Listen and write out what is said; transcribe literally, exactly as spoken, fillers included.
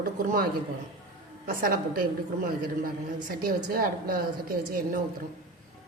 போட்டு குருமா வைக்க போகிறோம். மசாலா போட்டு எப்படி குருமா வைக்கிறதுன்னு பார்க்கணும். அதுக்கு சட்டியை வச்சு அடுப்பில் சட்டியை வச்சு எண்ணெய் ஊற்றுறோம்.